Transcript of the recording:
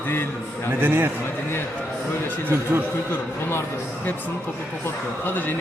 Dil, yani Medeniyet. Medeniyet, böyle şeyler. Kültür. Kültür. Onlar da hepsini toplatıyor. Sadece.